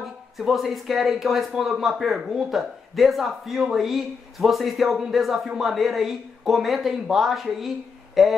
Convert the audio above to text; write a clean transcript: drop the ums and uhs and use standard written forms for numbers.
Se vocês querem que eu responda alguma pergunta, desafio aí, se vocês têm algum desafio maneiro aí, comenta aí embaixo aí.